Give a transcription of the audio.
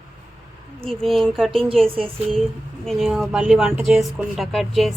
ఇవి నేను కటింగ్ చేసేసి నేను మళ్ళీ వంట చేసుకుంటా కట్ చేసి.